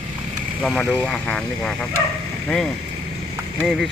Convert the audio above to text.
เรามาดูอาหารดีกว่าครับ นี่ นี่พี่